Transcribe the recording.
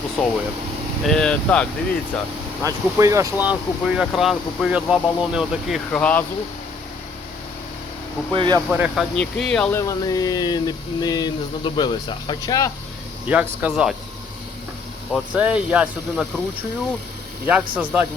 Застосовує. Так, дивіться. Значить, купив я шланг, купив я кран, купив я два балони отаких газу. Купив я переходники, але вони не знадобилися. Хоча, як сказати, оце я сюди накручую. Як создати.